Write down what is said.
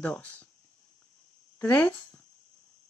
2, 3.